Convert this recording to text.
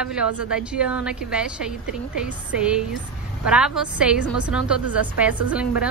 Maravilhosa da Diana, que veste aí 36. Pra vocês, mostrando todas as peças, lembrando.